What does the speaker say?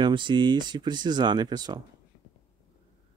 Se precisar, né, pessoal?